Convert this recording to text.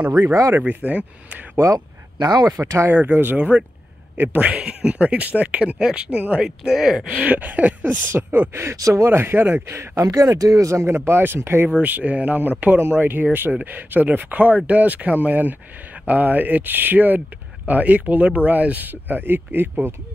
To reroute everything. Well, now if a tire goes over it, it breaks that connection right there. So what I'm gonna do is I'm gonna buy some pavers and I'm gonna put them right here so that if a car does come in, it should equilibrize, equal.